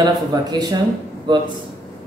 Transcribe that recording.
Ghana for vacation, but